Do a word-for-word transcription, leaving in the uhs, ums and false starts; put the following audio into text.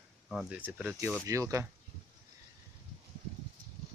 От, дивіться, прилетіла бджілка.